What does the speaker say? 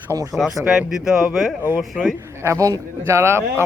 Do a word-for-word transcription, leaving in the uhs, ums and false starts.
সমস্যা সাবস্ক্রাইব দিতে হবে অবশ্যই। এবং যারা।